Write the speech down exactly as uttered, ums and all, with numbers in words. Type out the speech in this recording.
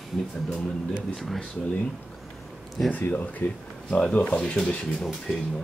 Mid abdomen there, this is no swelling. You Yeah. see that, okay. Now I do a palpation, there should be no pain. No?